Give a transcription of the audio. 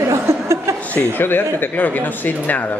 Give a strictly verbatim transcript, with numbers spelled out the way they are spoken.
Pero... Sí, yo de arte te aclaro que no sé nada.